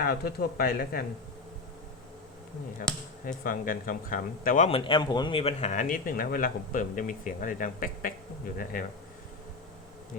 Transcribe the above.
ทั่วๆไปแล้วกัน นี่ครับ ให้ฟังกันขำๆแต่ว่าเหมือนแอมป์ผมมันมีปัญหานิดหนึ่งนะ เวลาผมเปิดมันจะมีเสียงอะไรดังแป๊กๆอยู่นะเห็นไหม